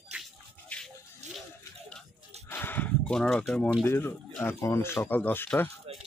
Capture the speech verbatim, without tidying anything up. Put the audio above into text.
কোনারকের মন্দির এখন সকাল দশটা।